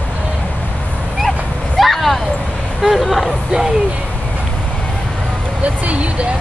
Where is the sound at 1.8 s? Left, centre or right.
Centre.